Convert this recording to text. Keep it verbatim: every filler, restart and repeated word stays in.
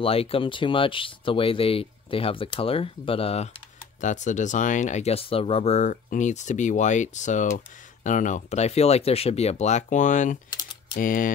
Like them too much, the way they, they have the color, but uh, that's the design. I guess the rubber needs to be white, so I don't know. But I feel like there should be a black one, and